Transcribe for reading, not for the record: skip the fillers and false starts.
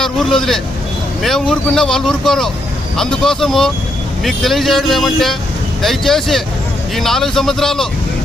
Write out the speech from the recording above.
ఊర్లు వదిలి. మేము ఊరుకున్నా వాళ్ళు ఊరుకోరు. అందుకోసము మీకు తెలియజేయడం ఏమంటే, దయచేసి ఈ 4 సంవత్సరాలు